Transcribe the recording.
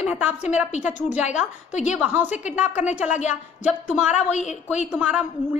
मेहताब से मेरा पीछा छूट जाएगा, तो ये वहां उसे किडनैप करने चला गया। जब तुम्हारा वही कोई तुम्हारा।